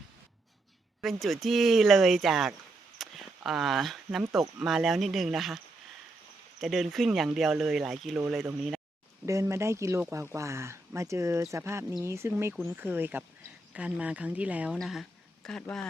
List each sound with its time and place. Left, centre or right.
1.0 s speech: centre
3.0 s a sound: centre
4.4 s speech: centre
6.6 s speech: centre
9.2 s speech: right; by 14.8 s centre
14.8 s speech: centre